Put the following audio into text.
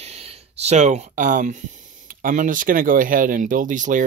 So I'm just going to go ahead and build these layers.